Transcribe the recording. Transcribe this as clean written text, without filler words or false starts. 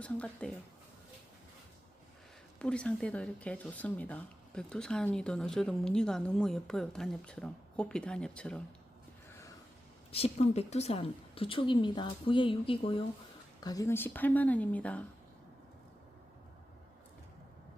같대요. 뿌리 상태도 이렇게 좋습니다. 백두산이든 어쩌든 무늬가 너무 예뻐요. 단엽처럼, 호피 단엽처럼. 10번 백두산 두 촉입니다. 9에 6이고요. 가격은 18만원입니다.